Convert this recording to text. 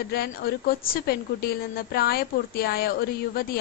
Wren ഒരു കൊച്ചു പെൺകുട്ടിയിൽ നിന്ന് പ്രായപൂർത്തിയായ ഒരു യുവതി.